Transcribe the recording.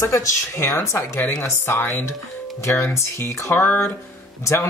Like a chance at getting a signed guarantee card. Don't